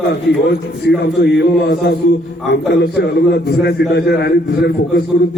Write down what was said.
की हो सीट आमचो येयलेलो आसा, सो आमकां लक्ष घालूंक जाय दुसऱ्या सिटाचेर आनी दुसऱ्यार फोकस करून.